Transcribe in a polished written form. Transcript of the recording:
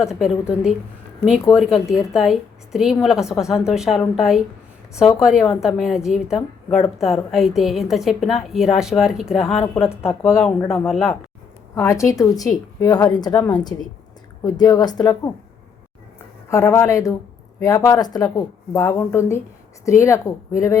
పెరుగుతుంది. మీ కోరికలు తీరుతాయి. స్త్రీ మూలక సుఖ సంతోషాలుంటాయి. సౌకర్యవంతమైన జీవితం గడుపుతారు. అయితే ఎంత చెప్పినా ఈ రాశి వారికి గ్రహానుకూలత తక్కువగా ఉండడం వల్ల ఆచితూచి వ్యవహరించడం మంచిది. ఉద్యోగస్తులకు పర్వాలేదు. వ్యాపారస్తులకు బాగుంటుంది. స్త్రీలకు విలువైన.